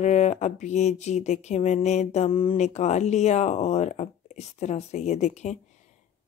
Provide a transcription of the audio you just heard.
अब ये जी देखें मैंने दम निकाल लिया और अब इस तरह से ये देखें।